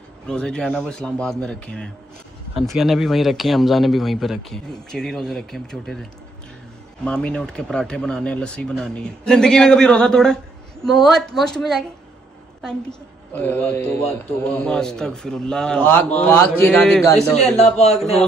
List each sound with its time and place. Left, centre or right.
0.3 s a man's voice: centre
7.1 s a man's voice: centre
13.3 s a man's voice: centre
17.6 s a man's voice: centre